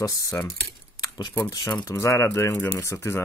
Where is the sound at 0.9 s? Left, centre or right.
Left.